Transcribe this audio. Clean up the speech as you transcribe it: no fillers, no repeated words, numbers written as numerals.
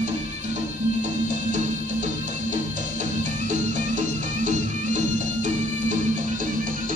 (no speech)